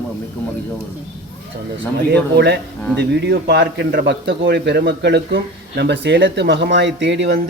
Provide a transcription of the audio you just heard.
மிக்க மகிழ்ச்சியாகவும் இருக்கும். சந்தோஷம். அதே போல இந்த வீடியோ பார்க்கின்ற பக்த கோடி பெருமக்களுக்கும் நம்ம சேலத்து மகமாயை தேடி வந்து.